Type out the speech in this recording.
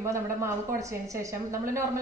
നമ്മുടെ മാവ് കുഴച്ചതിന് ശേഷം നമ്മൾ നോർമൽ